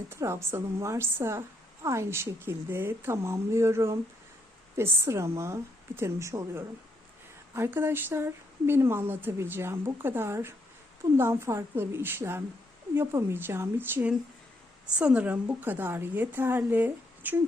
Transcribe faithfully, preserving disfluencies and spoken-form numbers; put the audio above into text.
Trabzanım varsa aynı şekilde tamamlıyorum ve sıramı bitirmiş oluyorum. Arkadaşlar, benim anlatabileceğim bu kadar. Bundan farklı bir işlem yapamayacağım için sanırım bu kadar yeterli. Çünkü